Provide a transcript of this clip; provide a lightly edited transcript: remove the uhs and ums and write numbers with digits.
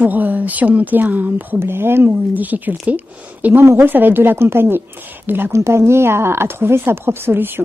Pour surmonter un problème ou une difficulté. Et moi, mon rôle, ça va être de l'accompagner à trouver sa propre solution.